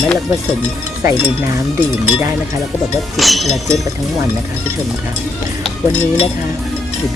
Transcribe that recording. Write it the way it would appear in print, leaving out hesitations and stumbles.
ไม้แล้วผสมใส่ในน้ำดื่มนี้ได้นะคะ แล้วก็แบบว่าจิบคอลลาเจนไปทั้งวันนะคะผู้ชมคะ วันนี้นะคะ